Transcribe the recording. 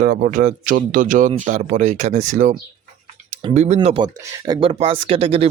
Operator 14 জন। তারপরে এখানে ছিল বিভিন্ন পদ, একবার 5 ক্যাটাগরি।